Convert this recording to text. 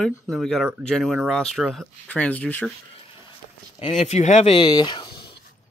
Then we got our genuine Arostra transducer. And if you have a